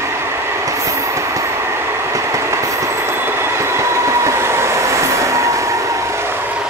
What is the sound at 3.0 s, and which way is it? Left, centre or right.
Train, right.